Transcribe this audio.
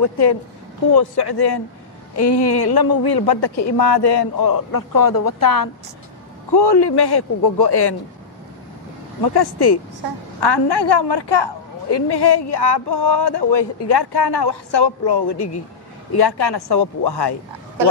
Wateen kuwa socdeen, lama wiil badda ka imaadeen oo dharkooda wataan, kulli mehay ku gogo'een makasti. Annaga marka ilmaheygii aabbahooda way igaarkaana wax sabab looga dhigi, igaarkaana sabab u ahay.